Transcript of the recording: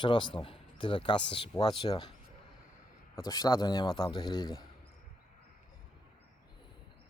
Rosną. Tyle kasy się płaci, a to śladu nie ma tamtych lilii.